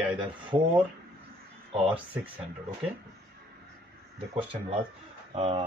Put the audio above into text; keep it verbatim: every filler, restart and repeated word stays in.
Either four or six hundred. Okay, the question was uh,